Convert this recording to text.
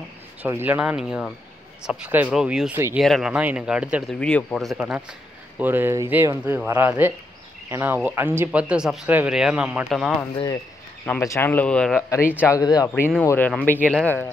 So இல்லைனா நீங்கள் சப்ஸ்கிரைபரோ வியூஸோ ஏறலைன்னா எனக்கு அடுத்தடுத்த வீடியோ போடுறதுக்கான ஒரு இதே வந்து வராது. ஏன்னா 5-10 சப்ஸ்கிரைபர் ஏறினா மட்டும்தான் வந்து நம்ம சேனலில் ரீச் ஆகுது அப்படின்னு ஒரு நம்பிக்கையில்.